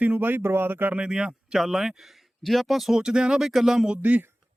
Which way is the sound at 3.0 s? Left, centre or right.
Centre.